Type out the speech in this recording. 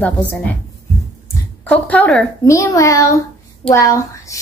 Bubbles in it. Coke powder. Meanwhile, well,